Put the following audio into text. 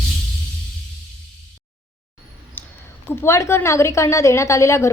कुपवाडकर नागरिकांना देण्यात आलेल्या.